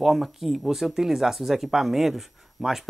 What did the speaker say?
Forma que você utilizasse os equipamentos, mas